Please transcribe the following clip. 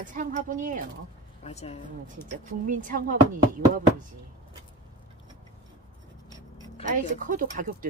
창화분이에요. 맞아요. 진짜 국민 창화분이지, 이 화분이지. 사이즈 커도 가격도.